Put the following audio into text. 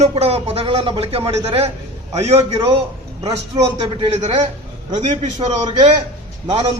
ಕೂಡ ಪದಗಳನ್ನು ಬಳಕೆ ಮಾಡಿದ್ದಾರೆ. ಅಯೋಗ್ಯರು, ಭ್ರಷ್ಟರು ಅಂತ ಬಿಟ್ಟು ಹೇಳಿದ್ದಾರೆ. ಪ್ರದೀಪ್ ಈಶ್ವರ್ ಅವರಿಗೆ ನಾನೊಂದು.